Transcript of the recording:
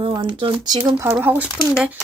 완전 지금 바로 하고 싶은데.